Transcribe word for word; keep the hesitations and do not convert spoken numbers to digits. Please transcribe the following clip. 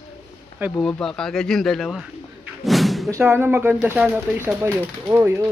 Ay, bumaba kaagad yung dalawa. Ito sana maganda sana ito isabay oh. Oy, oy.